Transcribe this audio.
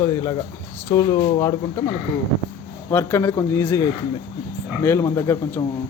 ఇలాగా స్టూల్ వాడుకుంటే మనకు వర్క్ అనేది కొంచెం ఈజీగా అవుతుంది. మేలు మన దగ్గర కొంచెం.